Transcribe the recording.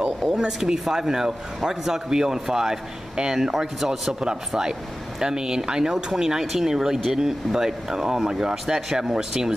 Ole Miss could be 5-0, Arkansas could be 0-5, and Arkansas would still put up a fight. I mean, I know 2019 they really didn't, but oh my gosh, that Chad Morris team was